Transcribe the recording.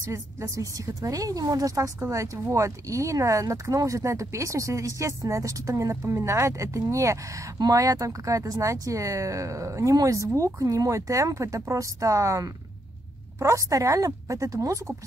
Для своих стихотворений, можно так сказать, вот, и наткнулась вот на эту песню. Естественно, это что-то мне напоминает, это не моя там какая-то, знаете, не мой звук, не мой темп, это просто реально под эту музыку.